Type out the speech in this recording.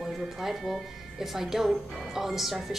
Boy replied, "Well, if I don't, all the starfish